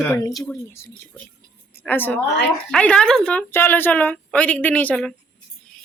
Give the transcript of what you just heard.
নিচু করে নিয়ে আসো, নিচু করে আসো। এই দাঁড়ান তো, চলো চলো, ওই দিক দিয়ে নিয়ে চলো।